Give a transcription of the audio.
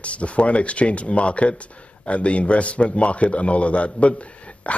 The foreign exchange market and the investment market and all of that. But